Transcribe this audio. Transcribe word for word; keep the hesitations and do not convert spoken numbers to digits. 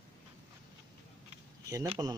என்ன பண்ணணும்?